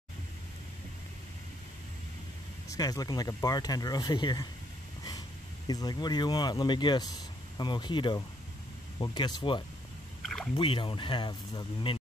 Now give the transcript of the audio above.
This guy's looking like a bartender over here. He's like, what do you want? Let me guess. A mojito. Well, guess what? We don't have the mint.